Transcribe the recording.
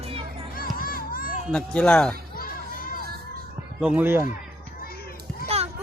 นักกีฬา โรงเรียน